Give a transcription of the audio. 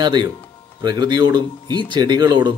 പ്രകൃതിയോടും ഈ ചെടികളോടും.